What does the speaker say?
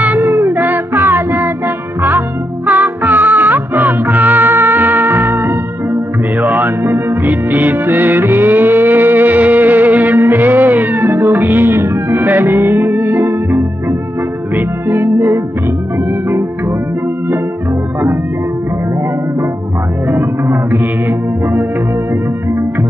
ඇන්ද කලද මෙවන් පිටිසරේ මේ දුගී පැලේ වෙසෙන වීරි සොඳ ඔබයි මල මගේ.